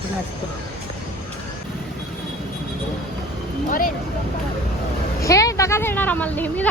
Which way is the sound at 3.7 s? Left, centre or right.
Left.